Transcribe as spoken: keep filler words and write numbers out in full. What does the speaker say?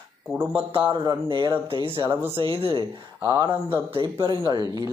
குடும்பத்தாருடன் நேரத்தை செலவு செய்து ஆனந்தத்தை பெறுங்கள்.